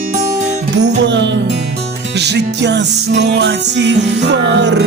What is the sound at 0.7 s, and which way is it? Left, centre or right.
Music, right.